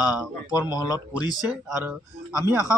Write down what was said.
ওপৰ মহলত কৰিছে আৰু আমি আশা।